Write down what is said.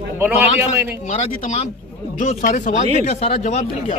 बनवा दिया मैंने। महाराज जी, तमाम जो सारे सवाल थे, क्या सारा जवाब मिल गया?